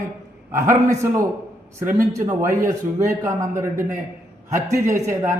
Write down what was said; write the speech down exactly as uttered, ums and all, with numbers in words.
అహర్నిశలు శ్రమించిన వైఎస్ వివేకానందరెడ్డిని హత్య చేసేదాన్ని.